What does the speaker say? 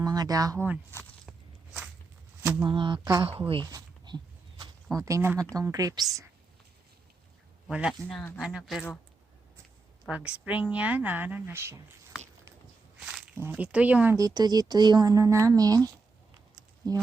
Mga dahon. Yung mga kahoy. O, tingnan mo tong grapes. Wala na, ano, pero pag spring yan, ano na siya. Yan. Ito yung, dito yung ano namin. Yung